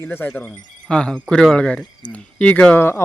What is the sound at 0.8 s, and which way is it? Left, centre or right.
A man's voice, centre.